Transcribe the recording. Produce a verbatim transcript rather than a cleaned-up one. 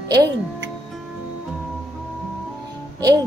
Egg. Egg.